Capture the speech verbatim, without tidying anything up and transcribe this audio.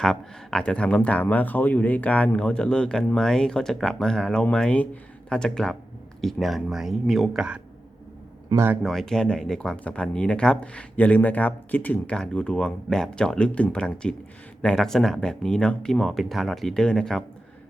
ครับ อาจจะถามคำถามว่าเขาอยู่ด้วยกัน เขาจะเลิกกันไหม เขาจะกลับมาหาเราไหม ถ้าจะกลับอีกนานไหม มีโอกาส มากน้อยแค่ไหนในความสัมพันธ์นี้นะครับ อย่าลืมนะครับ คิดถึงการดูดวงแบบเจาะลึกถึงพลังจิต ในลักษณะแบบนี้เนาะ พี่หมอเป็น Tarot Reader นะครับ